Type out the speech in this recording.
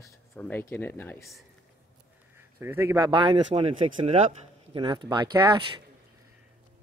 For making it nice. So if you're thinking about buying this one and fixing it up, you're going to have to buy cash.